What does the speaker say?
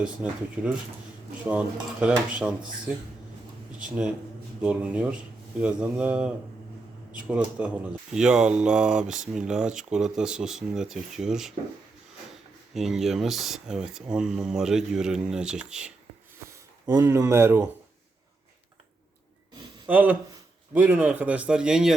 Üstüne tökülür. Şu an krem şantisi içine dolunuyor. Birazdan da çikolata olacak. Ya Allah, bismillah, çikolata sosunu da töküyor yengemiz. Evet, 10 numara görünecek. 10 numara. Al. Buyurun arkadaşlar. Yenge.